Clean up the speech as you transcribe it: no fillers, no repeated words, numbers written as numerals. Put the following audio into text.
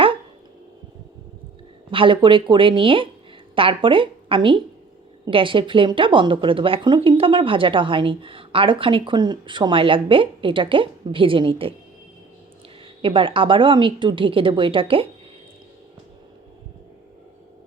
ভালো করে করে নিয়ে তারপরে আমি গ্যাসের ফ্লেমটা বন্ধ করে দেবো। এখনও কিন্তু আমার ভাজাটা হয়নি, আরও খানিকক্ষণ সময় লাগবে এটাকে ভেজে নিতে। এবার আবারও আমি একটু ঢেকে দেবো এটাকে।